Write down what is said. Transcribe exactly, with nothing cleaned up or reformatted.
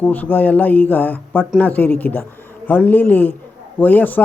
ಕೂಸ್ಗ ಎಲ್ಲ ಈಗ ಪಟ್ಟಣ ಸೇರಿಕಿದ. ಹಳ್ಳೀಲಿ ವಯಸ್ಸು.